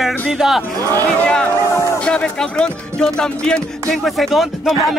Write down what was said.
Perdida. Niña, ¿sabes, cabrón? Yo también tengo ese don. No mames.